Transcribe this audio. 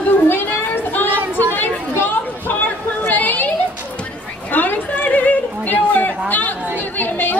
The winners of tonight's golf cart parade. I'm excited. They were absolutely amazing.